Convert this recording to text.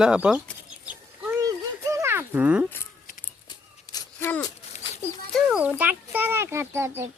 আপা? কই দিছিলাম। হুম। একটু ডাক্তারের কাছে।